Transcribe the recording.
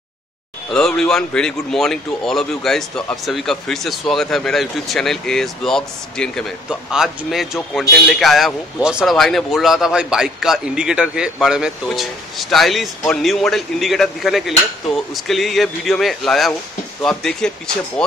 Hello everyone, very good morning to all of you guys. तो आप सभी का फिर से स्वागत है मेरा YouTube channel AS blogs DNK में। तो आज मैं जो कंटेंट लेके आया हूँ, बहुत सारा भाई ने बोल रहा था भाई बाइक का इंडिकेटर के बारे में, तो कुछ स्टाइलिश और new model indicator दिखाने के लिए, तो उसके लिए ये वीडियो में लाया हूँ। तो आप देखिए पीछे बहुत